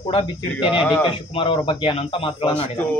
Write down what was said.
ಕೂಡ ಬಿಚ್ಚಿಡ್ತೇನೆ ಡಿ.ಕೆ. ಶಿವಕುಮಾರ್ ಅವರ ಬಗ್ಗೆ ಅನ್ನೋಂಥ ಮಾತುಗಳನ್ನ ಆಡಿದ್ದಾರೆ.